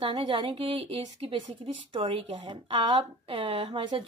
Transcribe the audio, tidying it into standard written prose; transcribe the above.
बताने जा रही हूँ कि इसकी बेसिकली स्टोरी क्या है। आप हमारे साथ।